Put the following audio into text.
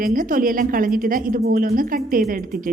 തൊലിയെല്ലാം കളഞ്ഞിട്ട് ഇതാ ഇതുപോലെ ഒന്ന് കട്ട് ചെയ്തെടുത്തിട്ടുണ്ട്.